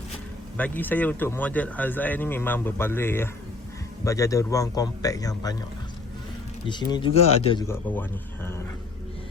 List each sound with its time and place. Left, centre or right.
0.5 s speech: centre
6.7 s speech: centre